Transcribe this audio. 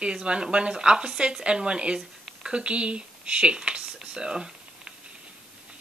Is one is opposites and one is cookie shapes. So.